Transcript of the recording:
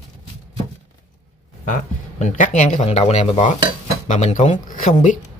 Đó, mình cắt ngang cái phần đầu này mình bỏ, mà mình cũng không biết.